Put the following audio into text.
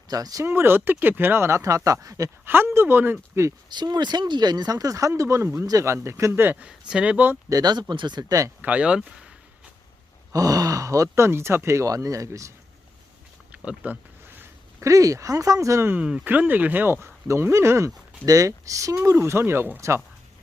자, 식물에 어떻게 변화가 나타났다. 예, 한두 번은 식물의 생기가 있는 상태에서 한두 번은 문제가 안 돼. 근데 세네 번, 네다섯 번 쳤을 때 과연 어떤 2차 피해가 왔느냐 이것이. 어떤. 그래, 항상 저는 그런 얘기를 해요. 농민은 내 식물이 우선이라고. 자,